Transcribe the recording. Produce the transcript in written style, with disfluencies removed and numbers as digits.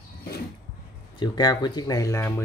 Chiều cao của chiếc này là